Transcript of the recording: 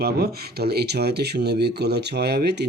পাবো। তাহলে এই 6তে 0 বিয়োগ করলে 6 হবে, 3।